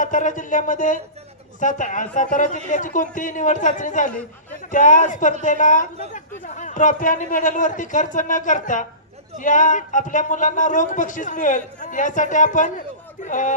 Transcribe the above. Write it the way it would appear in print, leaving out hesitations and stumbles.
सातारा जिल्ह्यामध्ये सातारा जिल्ह्याची कोणतीही निवड चाचणी झाली, त्या स्पर्धेला ट्रॉफी आणि मेडलवरती खर्च न करता या आपल्या मुलांना रोख बक्षीस मिळेल यासाठी आपण.